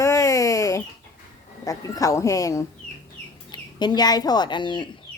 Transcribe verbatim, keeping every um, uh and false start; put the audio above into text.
ย อยากกินข้าวแห้ง เห็นยายทอดอัน